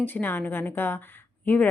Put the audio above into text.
గనుక ఈ.